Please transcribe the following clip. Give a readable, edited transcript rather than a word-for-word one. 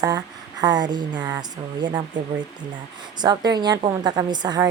Sa harina. So, yan ang favorite nila. So, after nyan, pumunta kami sa